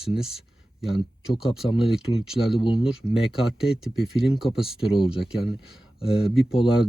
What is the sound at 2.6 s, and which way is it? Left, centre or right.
Speech, left.